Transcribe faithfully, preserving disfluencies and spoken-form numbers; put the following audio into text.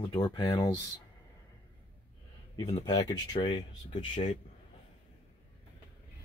The door panels, even the package tray is in good shape.